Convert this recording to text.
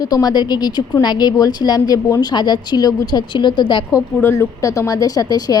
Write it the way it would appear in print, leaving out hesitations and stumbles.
তো তোমাদেরকে কিছুক্ষণ আগেই বলছিলাম যে বোন সাজাচ্ছিল গুছাচ্ছিল, তো দেখো পুরো লুকটা তোমাদের সাথে শেয়ার।